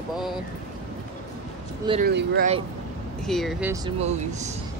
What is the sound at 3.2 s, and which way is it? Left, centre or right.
Speech, centre.